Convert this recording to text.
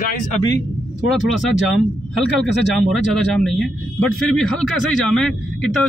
Guys अभी थोड़ा थोड़ा सा जाम, हल्का हल्का सा जाम हो रहा है, ज़्यादा जाम नहीं है, बट फिर भी हल्का सा ही जाम है। इतना।